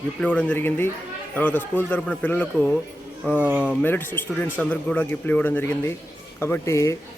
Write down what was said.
గిఫ్ట్లు ఇవ్వడం జరిగింది. తర్వాత స్కూల్ తరపున పిల్లలకు మెరిట్ స్టూడెంట్స్ అందరికి కూడా గిఫ్ట్లు ఇవ్వడం జరిగింది. కాబట్టి.